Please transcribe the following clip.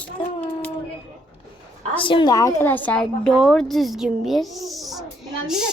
Tamam. Şimdi arkadaşlar, doğru düzgün bir